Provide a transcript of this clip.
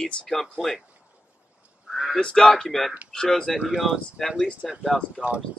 Needs to come clean. This document shows that he owns at least $10,000 in